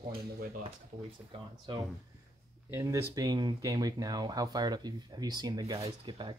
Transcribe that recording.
In the way the last couple of weeks have gone. So, in this being game week now, how fired up have you seen the guys to get back?